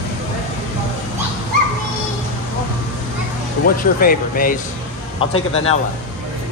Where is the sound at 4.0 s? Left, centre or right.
Left.